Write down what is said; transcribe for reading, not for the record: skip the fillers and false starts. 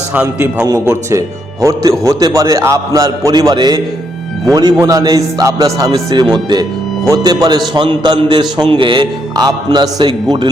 শান্তি ভঙ্গ করছে। হতে পারে আপনার পরিবারে বনিবনা নেই আপনার স্বামী স্ত্রীর মধ্যে, হতে পারে সন্তানদের সঙ্গে আপনার সেই গুড।